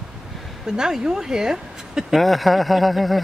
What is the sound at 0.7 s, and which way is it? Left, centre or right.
A woman's voice, centre.